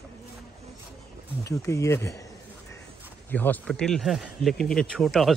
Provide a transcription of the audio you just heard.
जो कि ये हॉस्पिटल है, लेकिन ये छोटा।